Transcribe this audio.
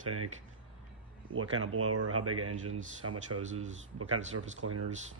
tank, what kind of blower, how big engines, how much hoses, what kind of surface cleaners.